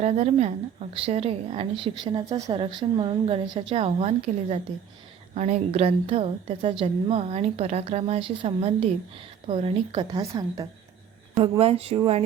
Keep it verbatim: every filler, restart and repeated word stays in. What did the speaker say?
दरम्यान अक्षरे आणि शिक्षणाचा संरक्षण म्हणून गणेशाचे आवाहन केले जाते. अनेक ग्रंथ त्याचा जन्म आणि पराक्रमाशी संबंधित पौराणिक कथा सांगतात. भगवान शिव आणि.